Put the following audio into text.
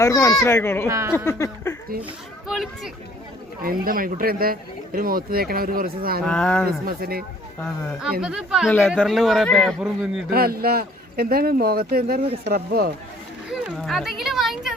അവർക്ക് മനസ്സിലായിക്കോളൂ. എന്താ മണിക്കൂട്ടർ, എന്താ ഒരു മുഖത്ത് തേക്കണ ഒരു കുറച്ച് സാധനം ക്രിസ്മസിന്? ലെതറില് കുറെ പേപ്പറും തുന്നിട്ട്. അല്ല, എന്താണ് മുഖത്ത് എന്താണ് സ്ക്രബോ? അതെങ്കിലും വാങ്ങിച്ചു.